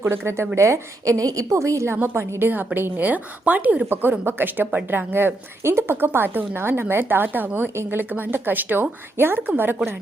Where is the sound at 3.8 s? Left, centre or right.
Right.